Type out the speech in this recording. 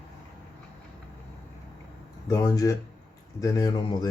Daha önce deneyen olmadı.